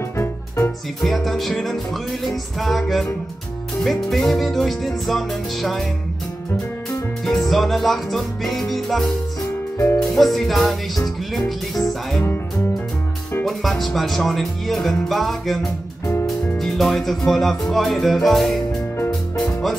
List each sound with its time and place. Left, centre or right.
0.2 s music: left
1.0 s speech: centre
7.2 s speech: centre
12.2 s speech: left
13.5 s speech: centre
16.5 s music: centre